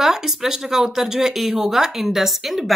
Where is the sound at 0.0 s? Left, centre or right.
Centre.